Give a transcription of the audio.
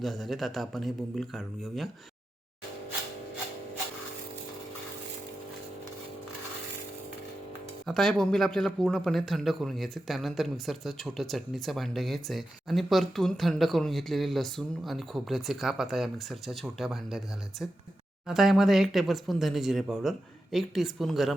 झालेत. आता आपण हे बोंबील काढून घेऊया. आता हे बोंबील आपल्याला पूर्णपणे थंड करून घ्यायचे. त्यानंतर मिक्सरचं छोटं चटणीचं भांडं घ्यायचं आहे आणि परतून थंड करून घेतलेले लसूण आणि खोबऱ्याचे काप आता या मिक्सरच्या छोट्या भांड्यात घालायचे. आता यामध्ये 1 टेबलस्पून धने जिरे पावडर, 1 टीस्पून गरम